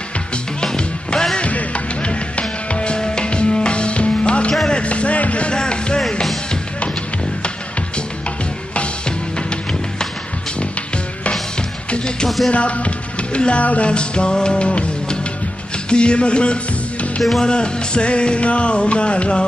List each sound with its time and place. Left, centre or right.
0.7 s music: left
1.5 s music: left
4.6 s a sound: left
5.5 s music: left
11.9 s music: left
17.2 s music: centre
17.5 s music: left